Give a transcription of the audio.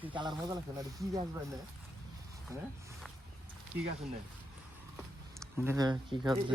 কি কালার মজা লাগছে না? এটা কি গাছ ভাই না? হ্যাঁ, কি গাছ না? কি গাছ?